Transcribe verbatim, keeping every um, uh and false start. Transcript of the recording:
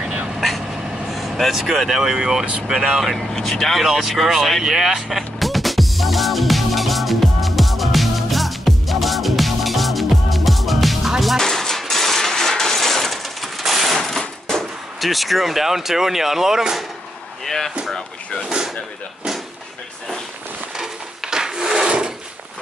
Right now. That's good. That way we won't spin out and get all squirrely. Yeah. Do you screw them down too when you unload them? Yeah, probably should. That way the makes sense.